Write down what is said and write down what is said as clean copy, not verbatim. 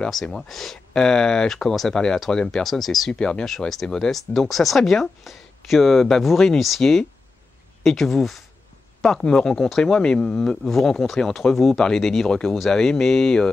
C'est moi. Je commence à parler à la troisième personne, c'est super bien, je suis resté modeste. Donc ça serait bien que vous réunissiez et que vous, pas me rencontrez moi, mais vous rencontrez entre vous, parler des livres que vous avez aimés.